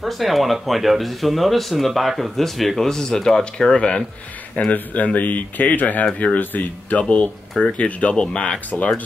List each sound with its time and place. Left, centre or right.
0.0 s speech: centre
4.6 s speech: left
7.0 s speech: left